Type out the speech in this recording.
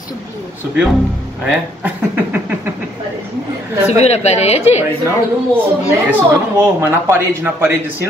Subiu? Subiu? É? Subiu na parede? Parede não? Subiu no morro, né? Ele subiu no morro, mas na parede assim.